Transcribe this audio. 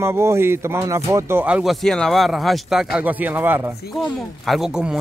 Vos y tomar una foto, algo así en la barra, hashtag algo así en la barra. Sí. ¿Cómo? Algo como